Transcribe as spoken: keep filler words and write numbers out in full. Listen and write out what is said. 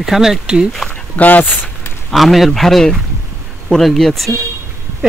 এখানে একটি গাছ আমের ভারে পড়ে গিয়েছে।